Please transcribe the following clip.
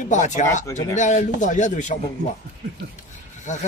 8000，这么连人撸到也都想不过，还。